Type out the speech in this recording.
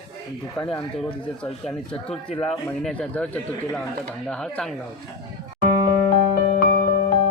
आणि दुकाने आमच्या रोज इथे चालते आणि चतुर्थीला, महिन्याच्या दर चतुर्थीला आमचा धंदा हा चांगला होतो.